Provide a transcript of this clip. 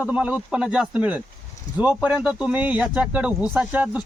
तुम्हाला उत्पन्न जास्त मिळेल. जोपर्यंत तुम्ही याच्याकडे ऊसाच्या.